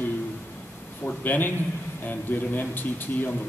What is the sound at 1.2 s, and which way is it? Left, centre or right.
A man's voice, left.